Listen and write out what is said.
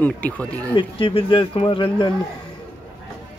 मिट्टी खोदी गई? मिट्टी ब्रजेश कुमार रंजन।